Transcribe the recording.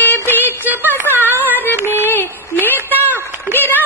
बीच बाजार में नेता गिरा।